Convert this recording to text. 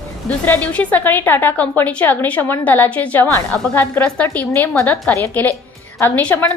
दुसऱ्या दिवशी सकाळी टाटा कंपनीचे अग्निशमन दलाचे जवान अपघातग्रस्त टीमने मदत कार्य केले. अग्निशमन.